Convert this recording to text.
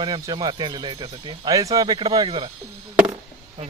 आणि आमच्या माती आणलेल्या आहे त्यासाठी. आई साहेब, इकडे बघा की जरा.